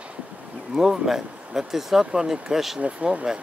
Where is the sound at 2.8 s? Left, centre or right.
Right.